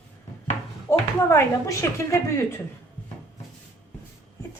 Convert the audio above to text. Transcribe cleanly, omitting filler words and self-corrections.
Oklavayla bu şekilde büyütün.